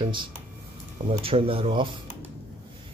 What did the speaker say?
I'm going to turn that off.